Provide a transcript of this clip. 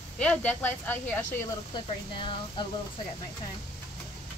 We have deck lights out here. I'll show you a little clip right now of what it looks like at nighttime.